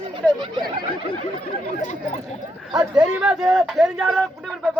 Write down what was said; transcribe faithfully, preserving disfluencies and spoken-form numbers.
அது தெரியுமா தெரியாதா? தெரிஞ்சாலும் குண்டை.